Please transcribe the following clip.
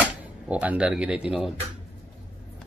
O andar gid ay tinuod.